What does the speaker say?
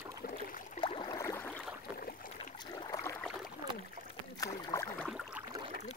这个可以的。